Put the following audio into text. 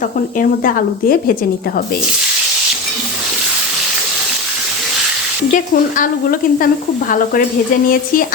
তখন এর মধ্যে আলু দিয়ে ভেজে নিতে হবে। দেখুন আলুগুলো কিন্তু আমি খুব ভালো করে ভেজে নিয়েছি।